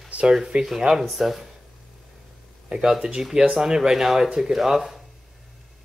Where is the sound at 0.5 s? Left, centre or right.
Right.